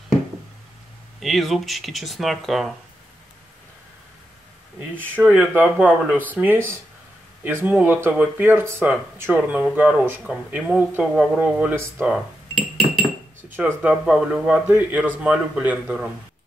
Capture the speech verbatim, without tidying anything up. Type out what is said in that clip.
И зубчики чеснока. Еще я добавлю смесь из молотого перца черного горошком и молотого лаврового листа. Сейчас добавлю воды и размолю блендером.